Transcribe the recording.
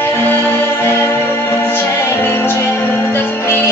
Everything's changing. Doesn't mean.